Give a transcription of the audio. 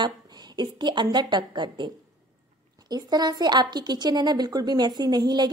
आप इसके अंदर टक कर दें। इस तरह से आपकी किचन है ना बिल्कुल भी मैसी नहीं लगे।